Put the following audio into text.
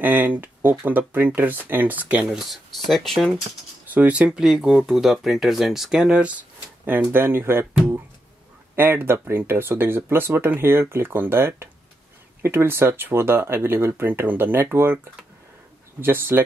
And open the printers and scanners section. So you simply go to the printers and scanners, and then you have to add the printer. So there is a plus button here, click on that. It will search for the available printer on the network. Just select